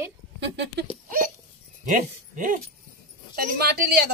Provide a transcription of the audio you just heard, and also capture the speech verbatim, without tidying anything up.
ए ए तनी माटी लिया।